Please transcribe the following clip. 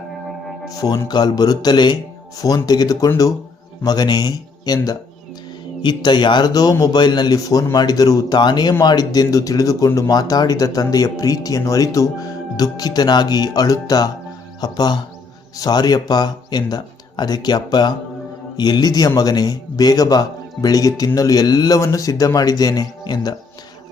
Phone call ಬರುತ್ತಲೇ phone ತೆಗೆದುಕೊಂಡು ಮಗನೇ ಎಂದ. ಇತ್ತ ಯಾರದೋ ಮೊಬೈಲ್ನಲ್ಲಿ ಫೋನ್ ಮಾಡಿದರೂ ತಾನೇ ಮಾಡಿದ್ದೆಂದು ತಿಳಿದುಕೊಂಡು ಮಾತಾಡಿದ ತಂದೆಯ ಪ್ರೀತಿಯನ್ನು ಅರಿತು ದುಃಖಿತನಾಗಿ ಅಳುತ್ತಾ, ಅಪ್ಪ ಸಾರಿ ಅಪ್ಪ ಎಂದ. ಅದಕ್ಕೆ ಅಪ್ಪ, ಎಲ್ಲಿದೆಯಾ ಮಗನೇ, ಬೇಗ ಬಾ, ಬೆಳಿಗ್ಗೆ ತಿನ್ನಲು ಎಲ್ಲವನ್ನೂ ಸಿದ್ಧ ಮಾಡಿದ್ದೇನೆ ಎಂದ.